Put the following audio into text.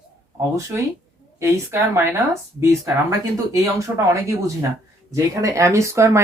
অবশ্যই a square minus b square। আমরা কিন্তু এই অংশটা অনেকেই বুঝি না যে এখানে এম স্কয়ার।